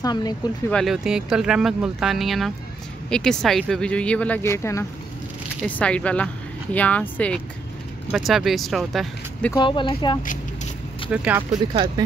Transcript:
सामने कुल्फ़ी वाले होते हैं, एक तो रहमत मुल्तानी है ना, एक इस साइड पे भी जो ये वाला गेट है ना, इस साइड वाला, यहाँ से एक बच्चा बेच रहा होता है। दिखाओ वाला क्या, तो क्या आपको दिखाते हैं।